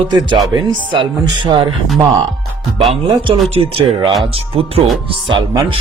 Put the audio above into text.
হতে যাবেন সালমান শাহর মা। বাংলা চলচ্চিত্রের রাজপুত্র সালমান।